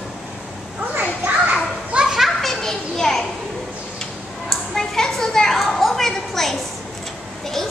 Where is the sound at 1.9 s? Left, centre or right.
Centre.